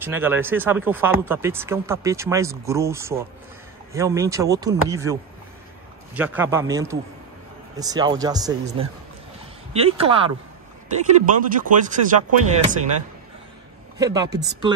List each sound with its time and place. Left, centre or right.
0.0 s speech: centre
6.1 s speech: centre
11.6 s speech: right
13.9 s speech: centre